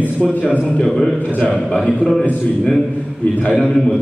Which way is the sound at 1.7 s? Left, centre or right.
Left.